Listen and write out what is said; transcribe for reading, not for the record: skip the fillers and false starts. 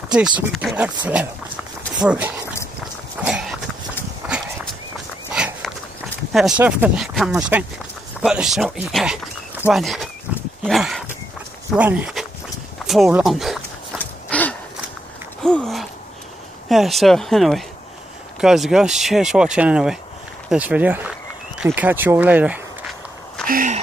Decent blood flow through. Yeah, sorry for the camera thing, but this is what you get when you're running full on. Yeah, so anyway, guys and girls, cheers for watching anyway this video, and catch you all later.